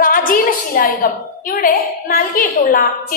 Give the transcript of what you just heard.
പ്രാചീന ശിലായുഗം. ഇവിടെ നൽകിയിട്ടുള്ള